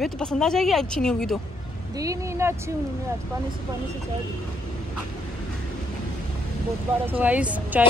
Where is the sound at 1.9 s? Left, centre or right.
Centre.